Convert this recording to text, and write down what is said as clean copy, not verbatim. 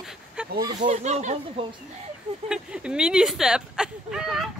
Hold the pose. No, hold the pose. Mini step.